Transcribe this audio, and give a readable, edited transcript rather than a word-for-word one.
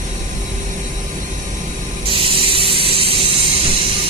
(no speech)